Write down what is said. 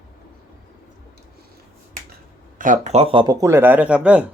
ครับ ขอขอบพระคุณหลายๆ นะครับเด้อ